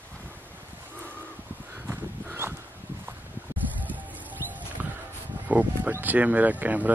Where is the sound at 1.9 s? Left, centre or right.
Right.